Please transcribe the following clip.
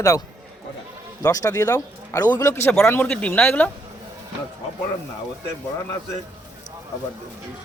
দাও, 10টা দিয়ে দাও। আর ওইগুলো কিসে, বরান মুরগির ডিম না এগুলো? না, সব বড়ান না, ওতে বড়ান আছে আবার।